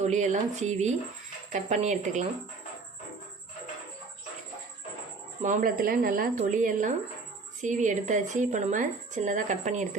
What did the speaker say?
தொலியெல்லாம் சீவி கட் பண்ணி எடுத்துக்கலாம். மாம்பழத்தில் நல்லா தொலியெல்லாம் சீவி எடுத்தாச்சு. இப்போ நம்ம சின்னதாக கட் பண்ணி எடுத்துக்கலாம்.